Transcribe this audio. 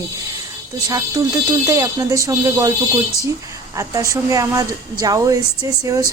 তো শাক তুলতে তুলতেই আপনাদের সঙ্গে গল্প করছি, আর তার সঙ্গে আমার যাও এসছে, সেও।